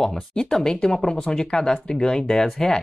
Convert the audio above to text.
E também tem uma promoção de cadastro e ganhe R$ 10.